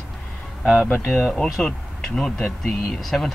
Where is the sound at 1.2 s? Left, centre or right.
Centre.